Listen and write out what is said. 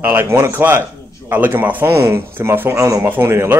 At like 1 o'clock, I look at my phone, because my phone, I don't know, my phone didn't alert.